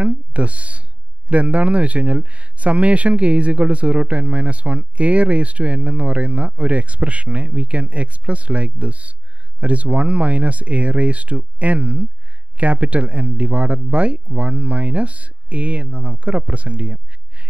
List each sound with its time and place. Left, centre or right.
0.0 s speech: right